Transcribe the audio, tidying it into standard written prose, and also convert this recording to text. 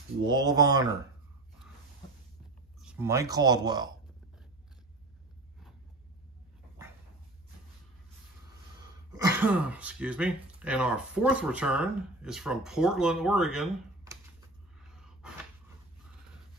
Wall of Honor. Mike Caldwell. Excuse me. And our fourth return is from Portland, Oregon.